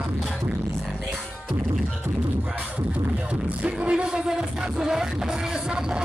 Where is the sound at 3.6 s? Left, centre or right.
Centre.